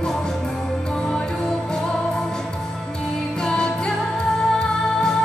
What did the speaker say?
Но любовь никогда.